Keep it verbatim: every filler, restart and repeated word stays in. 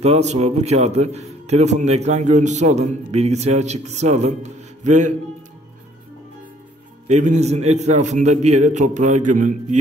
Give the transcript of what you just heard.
Daha sonra bu kağıdı telefonun ekran görüntüsü alın, bilgisayar çıktısı alın ve evinizin etrafında bir yere toprağa gömün.